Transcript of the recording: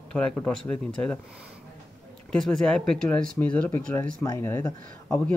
थोराको डर्सलै दिन्छ है त। त्यसपछि आयो पेक्टोरालिस मेजर र पेक्टोरालिस माइनर है त। अब के।